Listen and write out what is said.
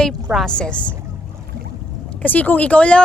Process. Kasi kung ikaw lang